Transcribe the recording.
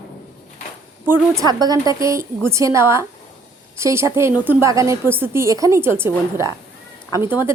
পুরো ছাদ বাগানটাকেই গুছিয়ে নেওয়া, সেই সাথে নতুন বাগানের প্রস্তুতি এখানেই চলছে বন্ধুরা। আমি তোমাদের।